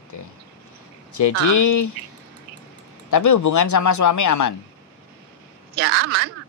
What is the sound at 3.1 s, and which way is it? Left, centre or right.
A man's voice, left.